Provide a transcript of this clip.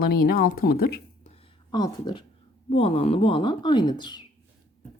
Alanı yine 6 mıdır? 6'dır. Bu alanla bu alan aynıdır.